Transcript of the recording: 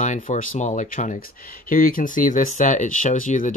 For small electronics. Here you can see this set. It shows you the